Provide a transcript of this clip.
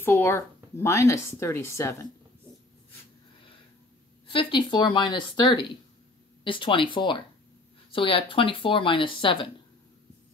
4 minus 37. 54 minus 30 is 24. So we got 24 minus 7.